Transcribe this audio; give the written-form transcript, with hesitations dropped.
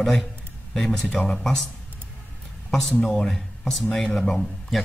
Đây, đây mình sẽ chọn là personal này, personal là bọn nhà.